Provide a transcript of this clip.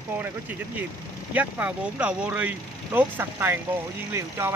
Cô này có chịu trách nhiệm dắt vào 4 đầu vô ri, đốt sạch toàn bộ nhiên liệu cho.